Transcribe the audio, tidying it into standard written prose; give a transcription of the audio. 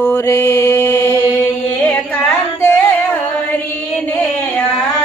રે. એકાંતે હરીને.